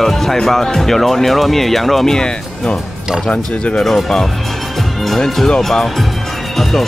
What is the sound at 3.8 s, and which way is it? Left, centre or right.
Speech, centre.